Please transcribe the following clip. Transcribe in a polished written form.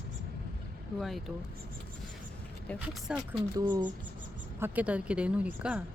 이 아이도 흑사금도 밖에다 이렇게 내놓으니까.